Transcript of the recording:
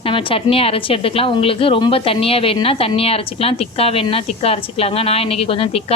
நம்ம சட்னியை அரைச்சி எடுத்துக்கலாம். உங்களுக்கு ரொம்ப தண்ணியாக வேணும்னா தண்ணியாக அரைச்சிக்கலாம், திக்காக வேணும்னா திக்காக அரைச்சிக்கலாங்க. நான் இன்றைக்கி கொஞ்சம் திக்காக